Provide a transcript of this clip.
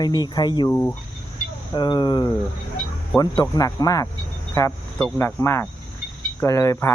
ไม่มีใครอยู่ เออ ฝนตกหนักมากครับ ตกหนักมาก ก็เลยพา